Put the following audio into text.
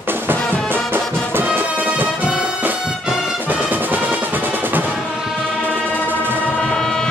(no speech)